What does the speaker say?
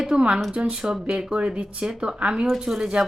তো মানুষজন সব বের করে দিচ্ছে, তো আমিও চলে যাব।